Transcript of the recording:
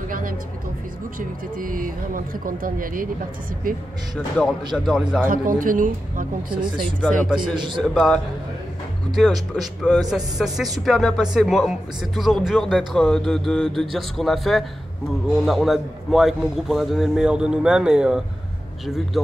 Regardé un petit peu ton Facebook, j'ai vu que tu étais vraiment très content d'y aller, d'y participer. J'adore, j'adore les arènes de Nîmes. Raconte-nous, raconte-nous. Ça s'est super bien passé. Bah, écoutez, ça s'est super bien passé. Moi, c'est toujours dur de dire ce qu'on a fait. Moi, avec mon groupe, on a donné le meilleur de nous-mêmes et j'ai vu que dans